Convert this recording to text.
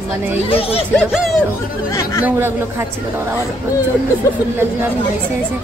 মানে ইয়ে করছিল, নোংরাগুলো খাচ্ছিল, তখন আমার প্রচণ্ড সুন্দর লাগছিল। আমি হেসে হেসে।